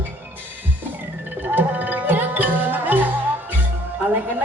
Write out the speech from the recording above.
อะไรกัน